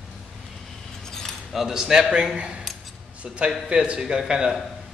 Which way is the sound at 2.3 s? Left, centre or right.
Right.